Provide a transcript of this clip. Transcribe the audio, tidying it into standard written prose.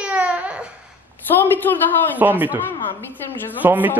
Son bir tur daha oynayacağız. Son bir tur. Tamam mı? Bitirmeyeceğiz. Son bir tur.